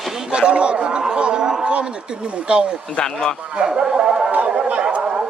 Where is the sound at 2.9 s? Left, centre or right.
Centre.